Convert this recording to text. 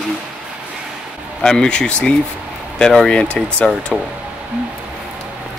A Mushu sleeve that orientates our tool.